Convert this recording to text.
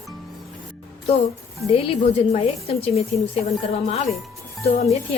તો ડેઈલી ભોજનમાં એક ચમચી મેથીનું સેવન કરવામાં આવે તો મેથી.